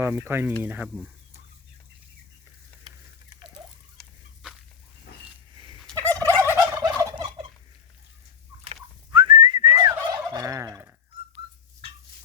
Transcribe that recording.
ไม่ค่อยมีนะครับผม